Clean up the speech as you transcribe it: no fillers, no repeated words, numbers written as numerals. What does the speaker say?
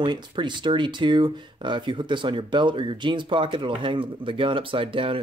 It's pretty sturdy too. If you hook this on your belt or your jeans pocket, it'll hang the gun upside down.